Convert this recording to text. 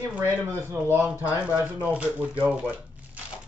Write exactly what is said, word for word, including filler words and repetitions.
Random of this in a long time, but I just don't know if it would go, but.